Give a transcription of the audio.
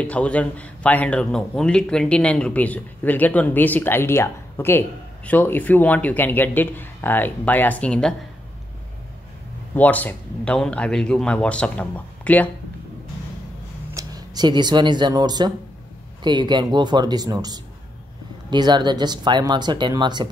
1500, no, only 29 rupees. You will get one basic idea. Okay, so if you want, you can get it by asking in the WhatsApp. Down I will give my WhatsApp number. Clear? See, this one is the notes. Okay, you can go for these notes. These are the just 5 marks or 10 marks.